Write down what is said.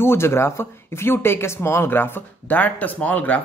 Huge graph. If you take a small graph, that small graph